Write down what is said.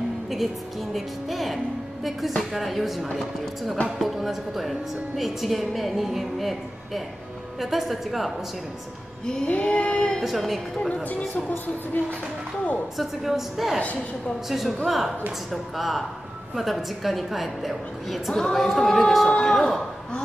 で月金で来て、で9時から4時までっていう普通の学校と同じことをやるんですよ。で1限目2限目って言って、で私たちが教えるんですよ。私はメイクとか担当。後にそこ卒業すると、卒業して就職はうちとか、まあ多分実家に帰って家継ぐとかいう人もいるでしょうけど。